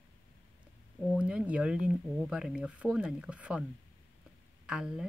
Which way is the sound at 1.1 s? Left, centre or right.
Centre.